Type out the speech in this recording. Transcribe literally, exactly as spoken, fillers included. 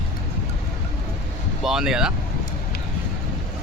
బాగుంది కదా.